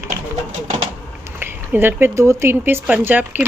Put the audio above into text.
इधर पे 2-3 पीस पंजाब की।